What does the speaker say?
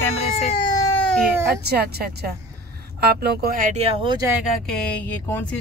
कैमरे से ये अच्छा, आप लोगों को आइडिया हो जाएगा कि ये कौन सी।